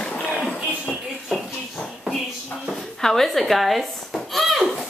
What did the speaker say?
How is it, guys?